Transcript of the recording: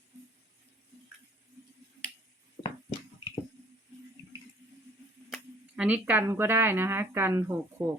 อันนี้กันก็ได้นะคะ กัน66